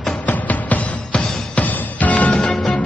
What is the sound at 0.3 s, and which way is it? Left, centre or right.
Music, left.